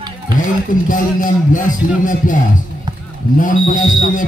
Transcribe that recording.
Poin kembali 16-15. 16-15.